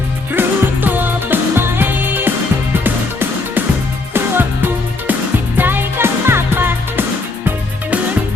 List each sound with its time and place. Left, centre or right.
0.3 s music: right